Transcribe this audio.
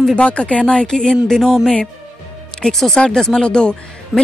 विभाग का कहना है कि इन दिनों में 160.2।